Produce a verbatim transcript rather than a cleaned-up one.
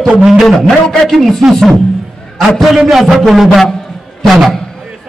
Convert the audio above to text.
Tobundela. Nayokaki mosusu atelemi, aza koloba, tala.